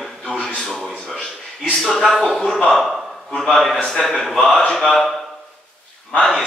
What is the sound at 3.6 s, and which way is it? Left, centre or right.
Speech, centre.